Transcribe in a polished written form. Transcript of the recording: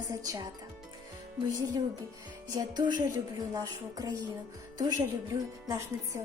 Зачата. Мої любі, я дуже люблю нашу Україну, дуже люблю наш національний.